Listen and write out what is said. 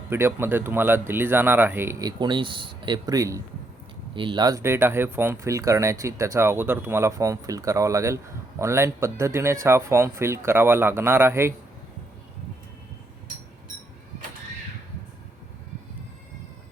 PDFमध्ये तुम्हाला दिली जाणार आहे. 19 एप्रिल ही लास्ट डेट आहे फॉर्म फिल करण्याची. त्याच्या अगोदर तुम्हाला फॉर्म फिल करावा लागेल. ऑनलाईन पद्धतीनेच हा फॉर्म फिल करावा लागणार आहे.